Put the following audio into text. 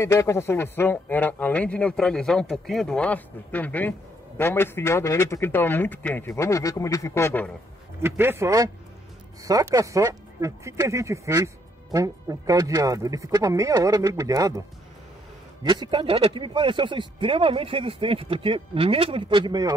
A ideia com essa solução era, além de neutralizar um pouquinho do ácido, também dar uma esfriada nele porque ele estava muito quente. Vamos ver como ele ficou agora. E pessoal, saca só o que que a gente fez com o cadeado. Ele ficou uma meia hora mergulhado. E esse cadeado aqui me pareceu ser extremamente resistente, porque mesmo depois de meia